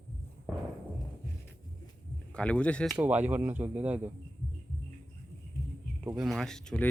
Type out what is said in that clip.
কালী পুজো শেষ তো বাজি ফাটানো চলতে, তাই তো? টোপে মাছ চলে।